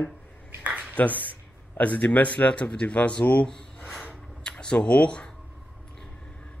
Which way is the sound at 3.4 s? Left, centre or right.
Centre.